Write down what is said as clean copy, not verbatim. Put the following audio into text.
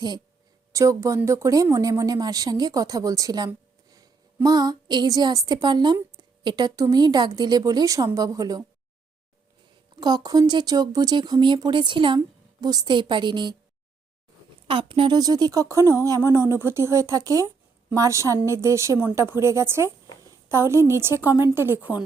চোখ বন্ধ করে মনে মনে মার সঙ্গে কথা বলছিলাম, মা এই যে আসতে পারলাম, এটা তুমিই ডাক দিলে বলেই সম্ভব হলো। কখন যে চোখ বুজে ঘুমিয়ে পড়েছিলাম বুঝতেই পারিনি। আপনারও যদি কখনো এমন অনুভূতি হয়ে থাকে, মার সান্নিধ্যে এসে মনটা ভরে গেছে, তাহলে নিচে কমেন্টে লিখুন।